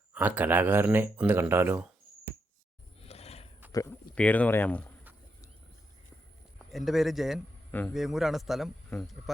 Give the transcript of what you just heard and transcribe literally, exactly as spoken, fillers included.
ആ കലാകാരനെ ഒന്ന് കണ്ടാലോ? പേരെന്ന് പറയാമോ? എന്റെ പേര് ജയൻ, വേങ്ങൂരാണ് സ്ഥലം. ഇപ്പം.